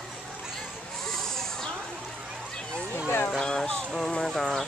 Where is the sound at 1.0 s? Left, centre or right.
Centre.